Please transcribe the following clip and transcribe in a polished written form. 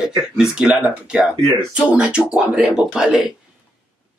Nisikilala peke yangu. So unachukua mrembo pale.